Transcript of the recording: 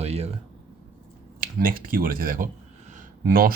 হয়ে যাবে। নেক্সট কী বলেছে দেখো, 900।